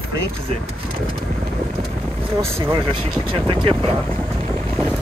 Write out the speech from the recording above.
Frente, Zé. Nossa senhora, já achei que tinha até quebrado.